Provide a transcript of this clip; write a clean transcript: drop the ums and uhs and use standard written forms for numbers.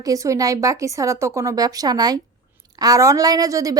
কিছুই নাই, বাকি ছাড়া তো কোনো ব্যবসা নাই। আর অনলাইনে যদি